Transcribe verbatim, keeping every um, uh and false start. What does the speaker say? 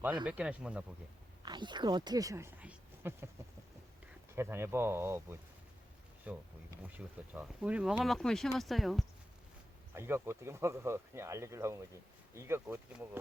마늘 몇 개나 심었나 보게. 아, 이걸 어떻게 심었어? 아이, 계산해봐. 뭐, 저, 뭐 이거 못 씹었어, 자. 우리 먹을 만큼 심었어요. 아, 이거 갖고 어떻게 먹어? 그냥 알려주려고 한 거지. 이거 갖고 어떻게 먹어?